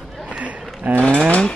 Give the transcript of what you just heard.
And